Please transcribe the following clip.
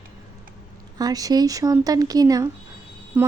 আর সেই সন্তান কিনা।